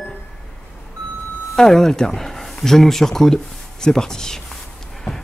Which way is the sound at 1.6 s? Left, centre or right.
Centre.